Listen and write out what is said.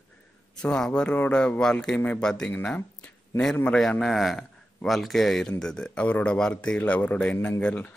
So அவரோட வாழ்க்கையுமே பார்த்திங்கன்னா நேர்மறையான வாழ்க்கையாக இருந்தது. அவரோட வார்த்தைகள், அவரோட எண்ணங்கள்.